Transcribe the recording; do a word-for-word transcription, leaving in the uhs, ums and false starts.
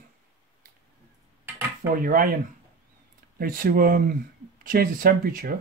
for your iron. Now to um, change the temperature,